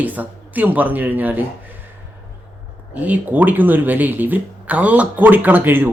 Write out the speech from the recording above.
സത്യം പറഞ്ഞു കഴിഞ്ഞാൽ ഈ കോടിക്കൊന്നും ഒരു വിലയില്ല. ഇവർ കള്ളക്കോടിക്കണക്ക് എഴുതി.